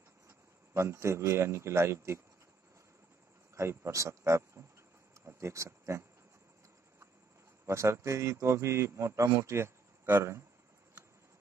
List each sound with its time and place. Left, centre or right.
0.3 s a man's voice: right
3.5 s speech: right
7.6 s a man's voice: right